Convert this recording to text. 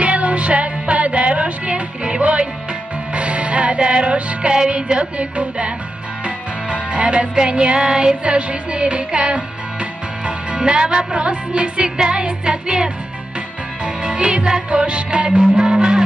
Сделал шаг по дорожке кривой, а дорожка ведет никуда. Разгоняется жизни река, на вопрос не всегда есть ответ. Из окошка.